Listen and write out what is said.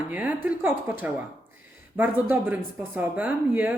Tylko odpoczęła. Bardzo dobrym sposobem jest.